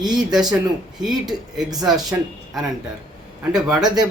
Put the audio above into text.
ఈ దశను heat exhaustion అని అంటారు. అంటే వడదెబ్బ.